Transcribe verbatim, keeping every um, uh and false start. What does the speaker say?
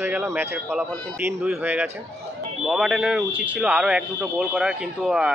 হয়ে গেল ম্যাচের ফলাফল কিন্তু তিন দুই হয়ে গেছে। মোহামেডানের উচিত ছিল আরও এক দুটো গোল করার, কিন্তু।